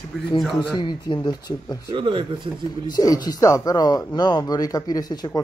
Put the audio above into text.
Inclusivity and acceptance. Secondo me è per sensibilizzare. Sì, ci sta, però no, vorrei capire se c'è qualcosa.